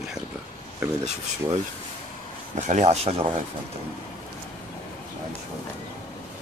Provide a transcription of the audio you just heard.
الحربة. ابعد أشوف شوي، نخليها على الشجرة هاي فهمت عندي. تعال شوي.